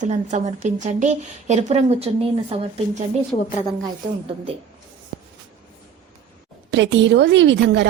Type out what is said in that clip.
సమర్పించండి. ఎరుపు రంగు చున్నీని సమర్పించండి. శుభప్రదంగా అయితే ఉంటుంది. ప్రతిరోజు ఈ విధంగా.